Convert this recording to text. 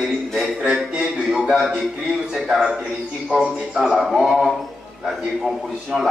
Les traités de yoga décrivent ces caractéristiques comme étant la mort, la décomposition, la